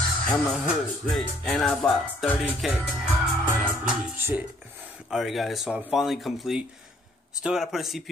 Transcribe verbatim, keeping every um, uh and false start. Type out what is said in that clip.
I'm a hood rich and I bought thirty K. Shit. Alright guys, so I'm finally complete. Still gotta put a C P U.